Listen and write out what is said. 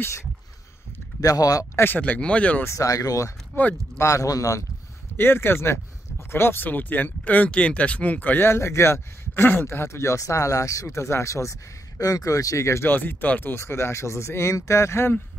Is, de ha esetleg Magyarországról, vagy bárhonnan érkezne, akkor abszolút ilyen önkéntes munka jelleggel, tehát ugye a szállás, utazás az önköltséges, de az itt tartózkodás az az én terhem.